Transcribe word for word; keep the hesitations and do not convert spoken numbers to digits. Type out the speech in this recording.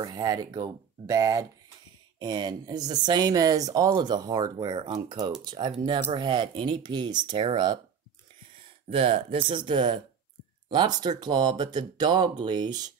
Had it go bad. And it's the same as all of the hardware on Coach. I've never had any piece tear up. The this is the lobster claw, but the dog leash.